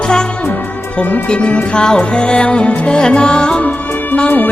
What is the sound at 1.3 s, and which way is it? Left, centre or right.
Music, left.